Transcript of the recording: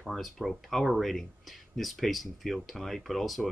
Harness Pro Power Rating in this pacing field tonight, but also a